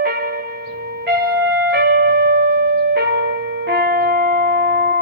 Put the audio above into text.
(no speech)